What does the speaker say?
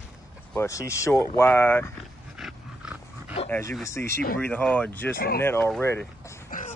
But she's short, wide. As you can see, she breathing hard just from that already.